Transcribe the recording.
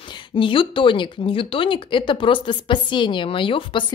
Ньютоник. Ньютоник — это просто спасение мое в последнее.